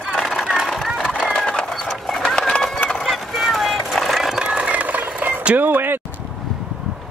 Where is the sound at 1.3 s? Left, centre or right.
Left.